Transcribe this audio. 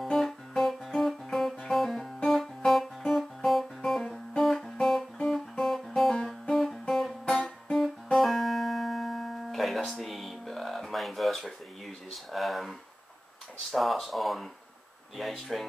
Okay, that's the main verse riff that he uses. It starts on the A string.